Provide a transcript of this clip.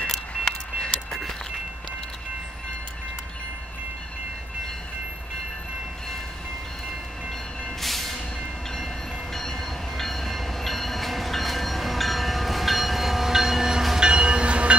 (no speech)